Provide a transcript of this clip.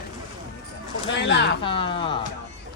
ไหนล่ะ ค่ะ